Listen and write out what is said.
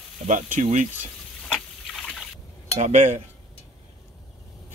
About 2 weeks. Not bad.